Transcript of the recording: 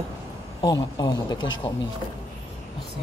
Oh my, the cash called me. Merci.